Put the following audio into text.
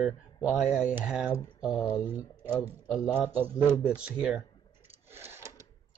Why I have a lot of little bits here.